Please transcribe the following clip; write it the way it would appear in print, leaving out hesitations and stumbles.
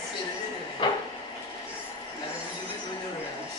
Yani bu yıllık böyle.